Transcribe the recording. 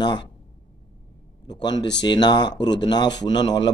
Ɖɩkɔnɩ ɖɩsɩɩna rodina fuuna nɔɔlɛ.